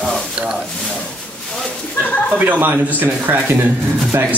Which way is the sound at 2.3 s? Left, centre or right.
Right.